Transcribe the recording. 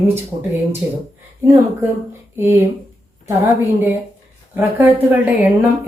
ഒരുമിച്ച് കൂട്ടുകയും ചെയ്തു. ഇനി നമുക്ക് ഈ തറാവീഹിന്റെ റക്അത്തുകളുടെ എണ്ണം